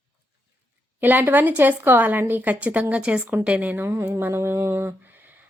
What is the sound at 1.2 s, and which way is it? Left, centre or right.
Speech, right.